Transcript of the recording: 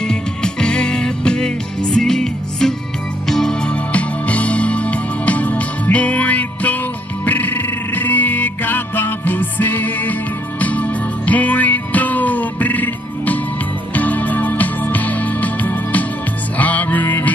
É preciso. Muito obrigado a você. Muito obrigado. Sabe.